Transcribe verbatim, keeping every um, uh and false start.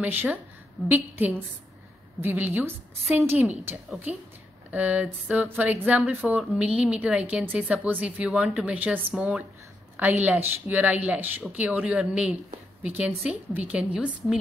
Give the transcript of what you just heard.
Measure big things, we will use centimeter. Okay, uh, so for example, for millimeter, I can say, suppose if you want to measure small eyelash, your eyelash, okay, or your nail, we can say we can use millimeter.